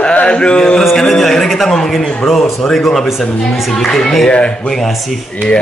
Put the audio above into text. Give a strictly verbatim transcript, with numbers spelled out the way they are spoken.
Aduh. Ya, terus kadang juga akhirnya kita ngomong gini, bro, sorry gue nggak bisa minjemin segitu nih, Iya. gue ngasih. Iya.